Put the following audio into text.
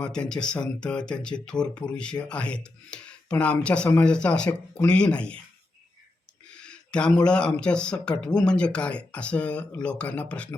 त्यांचे संत, त्यांचे थोर पुरुष आहेत. पण आमच्या समाजाचं असं कुणीही नाही आहे. त्यामुळं आमच्या कटवू म्हणजे काय असं लोकांना प्रश्न.